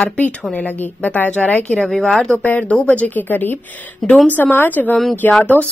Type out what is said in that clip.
मारपीट होने लगी। बताया जा रहा है कि रविवार दोपहर 2 बजे के करीब डोम समाज एवं यादव।